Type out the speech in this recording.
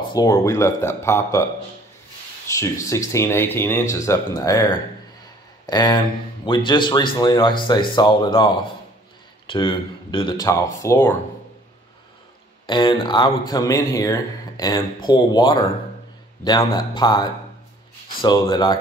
Floor, we left that pipe up, shoot, 16, 18 inches up in the air. And we just recently, like I say, sawed it off to do the tile floor. And I would come in here and pour water down that pipe so that I